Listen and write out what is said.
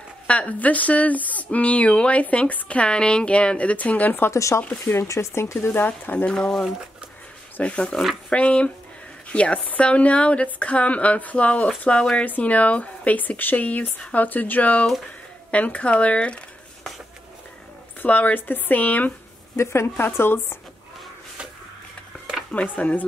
This is new, I think, scanning and editing on Photoshop, if you're interested to do that. I don't know, so it's not on frame. Yes, so now let's come on flowers, you know, basic shapes, how to draw and color. Flowers the same, different petals. My son is